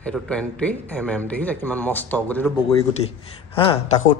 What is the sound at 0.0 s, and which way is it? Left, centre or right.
Speech, centre.